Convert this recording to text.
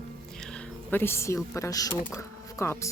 Персил порошок в капсулах.